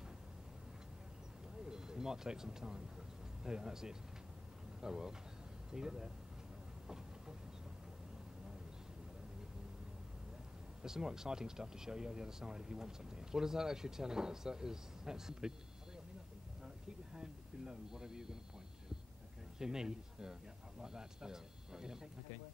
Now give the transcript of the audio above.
It might take some time. Oh, yeah, that's it. Oh well. Leave it there. There's some more exciting stuff to show you on the other side if you want something. What is that actually telling us? That is... That's Keep your hand below whatever you're going to point to. Okay. Who, me? Yeah. Yeah. Like that. That's it. Right. Yeah, okay.